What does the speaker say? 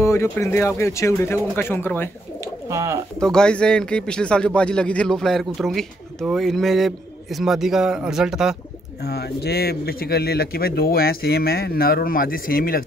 तो जो परिंदे आपके अच्छे उड़े थे उनका शौक करवाएं। हाँ। तो गाइस ये इनकी पिछले साल जो बाजी लगी थी लो फ्लायर कबूतरों की, तो इनमें ये इस मादी का रिजल्ट था। हाँ, ये बेसिकली लकी भाई दो हैं, सेम है, नर और मादी सेम ही लगती।